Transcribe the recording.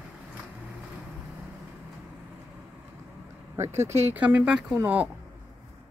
Right, Cookie, coming back or not?